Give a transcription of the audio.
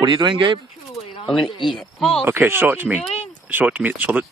What are you doing, Gabe? I'm going to eat it. Paul, okay, show it to me. Show it to me so that.